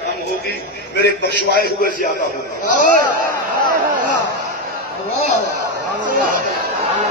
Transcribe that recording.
कम होगी, मेरे बख्शवाए हुए ज्यादा होंगे।